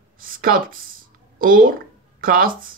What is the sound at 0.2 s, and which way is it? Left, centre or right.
Speech, right.